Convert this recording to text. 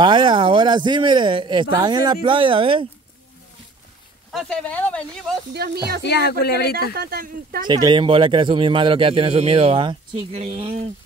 Vaya, ahora sí, mire, están en la playa, ¿ves? Acevedo, vení vos. Dios mío, señor, ¿por qué le das tanta? Chiclín, vos le querés sumir más de lo que ya tiene sumido, ¿va? Chiclín.